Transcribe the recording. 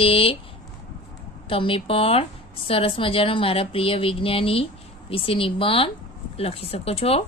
તમે પણ સરસ મજાનો મારા પ્રિય વિજ્ઞાની વિશે નિબંધ લખી શકો છો.